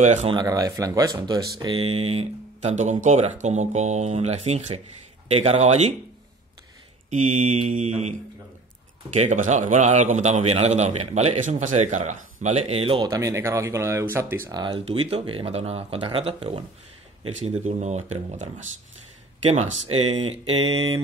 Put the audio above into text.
Voy a dejar una carga de flanco a eso. Entonces, tanto con Cobras como con la Esfinge he cargado allí. Y ¿qué? ¿Qué ha pasado? Bueno, ahora lo comentamos bien, ahora lo contamos bien, ¿vale? Eso en fase de carga, ¿vale? Luego también he cargado aquí con la de Usaptis al tubito, que he matado unas cuantas ratas, pero bueno, el siguiente turno esperemos matar más. ¿Qué más? He